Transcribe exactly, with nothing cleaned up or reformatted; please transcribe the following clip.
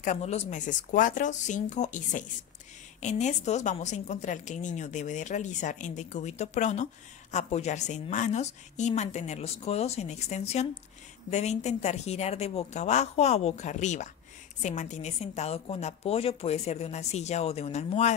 Los meses cuatro, cinco y seis. En estos vamos a encontrar que el niño debe de realizar en decúbito prono, apoyarse en manos y mantener los codos en extensión. Debe intentar girar de boca abajo a boca arriba. Se mantiene sentado con apoyo, puede ser de una silla o de una almohada.